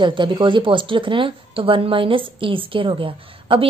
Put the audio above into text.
चलते हैं, because ये पॉजिटिव रख रहे हैं ना, तो 1 minus E square हो गया। अब।